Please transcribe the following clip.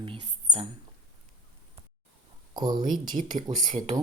Місце. Коли діти усвідомлюють,